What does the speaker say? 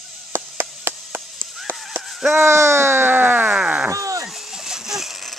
Yeah!